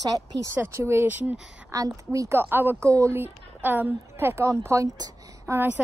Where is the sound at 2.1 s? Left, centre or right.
Right.